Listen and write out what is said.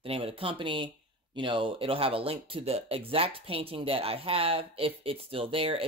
the name of the company. You know, it'll have a link to the exact painting that I have, if it's still there.